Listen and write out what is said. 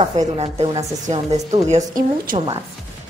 Café durante una sesión de estudios y mucho más.